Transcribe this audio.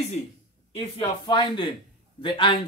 Easy if you are finding the angle.